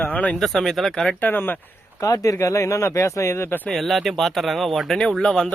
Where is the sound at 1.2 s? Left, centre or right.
Left.